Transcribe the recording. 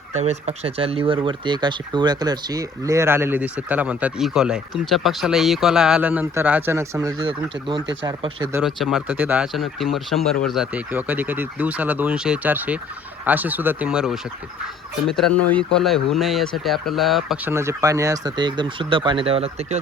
त्यावेळेस पक्षाच्या लिव्हरवरती एक अशी पिवळ्या कलरची लेअर आलेली दिसते, त्याला म्हणतात इकॉलाय. तुमच्या पक्षाला इकॉलाय आल्यानंतर अचानक समजा जिथं तुमचे 2 ते 4 पक्षी दररोजचे मारतात, तिथं अचानक ती मर 100वर जाते किंवा कधी कधी दिवसाला 200-400 असे सुद्धा ती मर होऊ शकते. तर मित्रांनो, इकॉलाय होऊ नये यासाठी आपल्याला पक्ष्यांना जे पाणी असतं ते एकदम शुद्ध पाणी द्यावं लागतं किंवा.